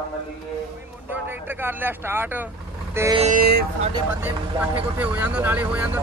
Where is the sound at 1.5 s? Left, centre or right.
Centre.